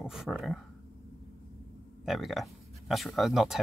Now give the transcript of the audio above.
Through. There we go. That's not 10.